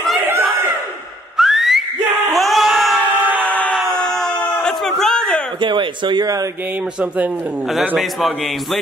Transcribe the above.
Yeah! That's my brother! Okay, wait, so you're at a game or something? And I was at a baseball game.